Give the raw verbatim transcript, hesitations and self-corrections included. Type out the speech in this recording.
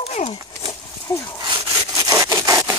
哎呦。